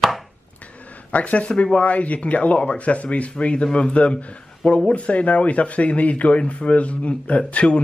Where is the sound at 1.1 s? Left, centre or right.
Left.